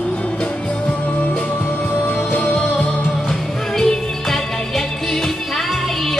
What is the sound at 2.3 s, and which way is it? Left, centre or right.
Music, left.